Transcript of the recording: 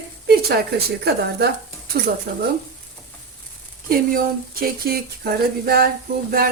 Bir çay kaşığı kadar da tuz atalım. Kimyon, kekik, karabiber, pul biber.